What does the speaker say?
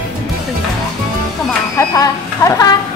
是你干嘛？还拍？还拍？